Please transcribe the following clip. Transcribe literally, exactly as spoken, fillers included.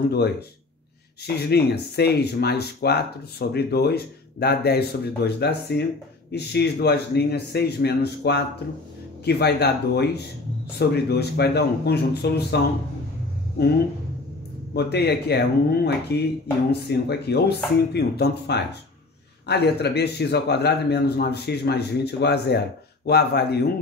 dois. X linha, seis mais quatro sobre dois, dá dez sobre dois, dá cinco. E x duas linhas, seis menos quatro, que vai dar dois sobre dois, que vai dar um. Conjunto de solução, um. Botei aqui, é um aqui e um, cinco aqui, ou cinco e um, tanto faz. A letra B, x ao quadrado menos nove x mais vinte igual a zero. O A vale um.